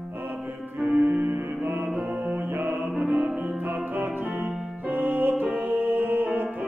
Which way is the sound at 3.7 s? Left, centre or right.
Right.